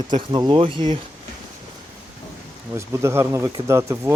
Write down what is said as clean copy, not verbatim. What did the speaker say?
Технології. Ось буде гарно викидати воду.